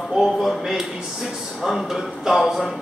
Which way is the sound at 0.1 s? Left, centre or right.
Centre.